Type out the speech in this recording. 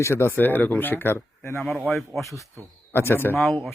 নিষেধ আছে এরকম শিক্ষার। আমার ওয়াইফ অসুস্থ। আচ্ছা। মাও।